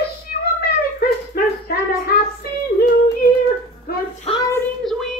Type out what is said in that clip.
Wish you a Merry Christmas and a Happy New Year. Good tidings we